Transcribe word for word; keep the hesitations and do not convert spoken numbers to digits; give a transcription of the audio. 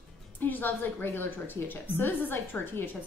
He just loves like regular tortilla chips. So this is like tortilla chips.